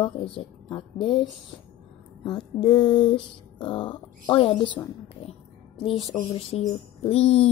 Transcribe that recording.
Is it not this? Not this. Oh yeah, this one. Okay. Please, overseer, please.